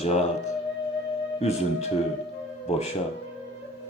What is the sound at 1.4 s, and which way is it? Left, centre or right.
Speech, left.